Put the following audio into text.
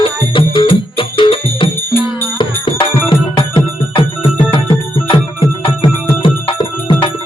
வாழ்வில்.